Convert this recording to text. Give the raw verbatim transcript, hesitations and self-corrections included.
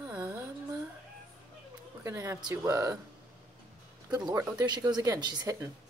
Um, we're gonna have to, uh, good Lord. Oh, there she goes again. She's hitting.